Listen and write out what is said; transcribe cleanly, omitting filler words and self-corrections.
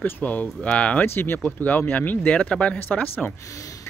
Pessoal, antes de vir a Portugal, a minha ideia era trabalhar na restauração.